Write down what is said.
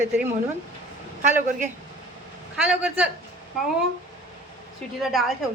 तरी म्हणून. खा लवकर, घे, खा लवकर, चल. माऊ, स्वीटीला डाळ ठेवली.